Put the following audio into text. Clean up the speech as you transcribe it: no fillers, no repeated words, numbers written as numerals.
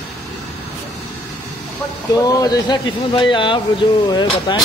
तो जैसा किस्मत भाई आप जो है बताएं।